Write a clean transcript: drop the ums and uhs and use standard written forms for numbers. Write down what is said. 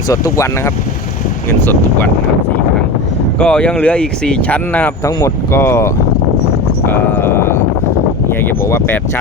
สดทุกวันนะครับ เงินสดทุกวันนะครับ4ครั้ง ก็ยังเหลืออีก 4 ชั้นนะครับ ทั้งหมดก็ เฮียแกบอกว่า 8 ชั้น